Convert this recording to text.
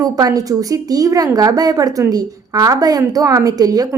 రూపాన్ని చూసి తీవ్రంగా భయపడుతుంది. ఆ భయంతో ఆమె తెలియకుండా.